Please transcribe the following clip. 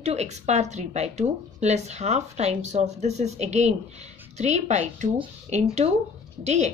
Into x power 3 by 2 plus half times of this is again 3 by 2 into dx.